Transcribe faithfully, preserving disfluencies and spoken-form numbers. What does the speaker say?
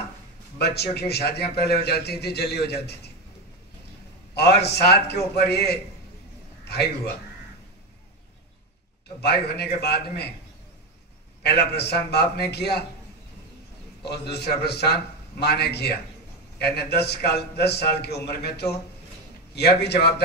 बच्चों की शादियां पहले हो जाती थी, जल्दी हो जाती थी। और सात के ऊपर ये भाई हुआ, तो भाई होने के बाद में पहला प्रस्थान बाप ने किया और दूसरा प्रस्थान माँ ने किया। यानी दस साल दस साल की उम्र में तो यह भी जवाबदार।